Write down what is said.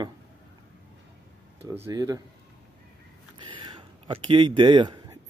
Traseira. Aqui a ideia.